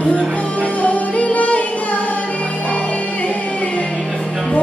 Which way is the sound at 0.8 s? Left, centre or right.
Left.